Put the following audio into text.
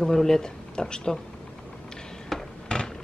Рулет. Так что.